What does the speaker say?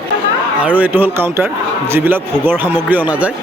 আৰু এইটো হ'ল কাউণ্টাৰ, যিবিলাক ভোগৰ সামগ্ৰী অনা যায়।